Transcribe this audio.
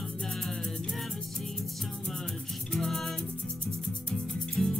I'd never seen so much blood.